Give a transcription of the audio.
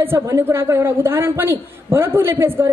भन्ने कुराको एउटा उदाहरण पनि भरतपुरले पेश गरे।